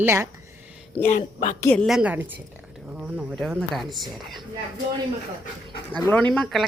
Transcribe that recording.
അല്ല, ഞാൻ ബാക്കിയെല്ലാം കാണിച്ചു തരാം. ഓരോന്ന് ഓരോന്ന് കാണിച്ചു തരാം. അഗ്ലോണിമ മക്കളെ.